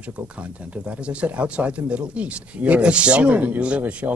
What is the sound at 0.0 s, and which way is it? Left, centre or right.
Speech, right.